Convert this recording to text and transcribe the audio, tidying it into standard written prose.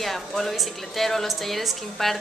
A Polo Bicicletero, los talleres que imparte.